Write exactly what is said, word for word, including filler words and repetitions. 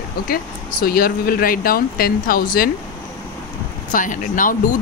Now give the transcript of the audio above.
Okay, so here we will write down ten thousand five hundred. Now do